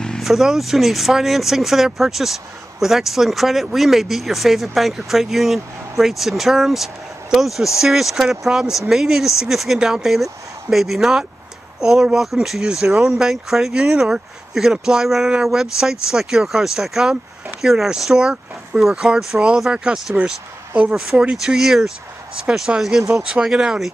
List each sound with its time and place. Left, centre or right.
0.2 s speech: centre